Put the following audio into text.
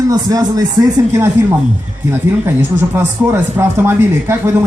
Связанный с этим кинофильмом. Кинофильм, конечно же, про скорость, про автомобили. Как вы думаете?